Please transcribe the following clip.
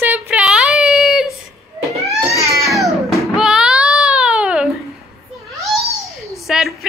Surprise! Wow! Surprise!